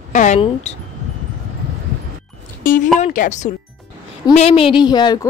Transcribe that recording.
And Evion capsule. मैं मेरी hair को।